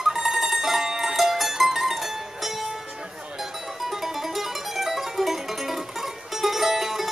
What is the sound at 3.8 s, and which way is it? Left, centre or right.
Music, centre.